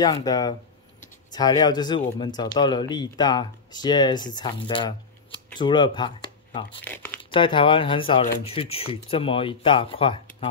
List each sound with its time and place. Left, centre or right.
0.0 s speech: centre
6.8 s speech: centre
7.2 s speech: centre